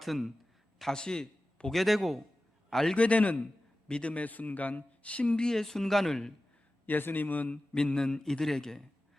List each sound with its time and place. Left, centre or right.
0.0 s a man's voice: centre
0.9 s a man's voice: centre
1.7 s a man's voice: centre
2.9 s a man's voice: left
3.8 s a man's voice: left
4.1 s a man's voice: left
5.5 s a man's voice: centre
6.8 s a man's voice: left
7.4 s a man's voice: left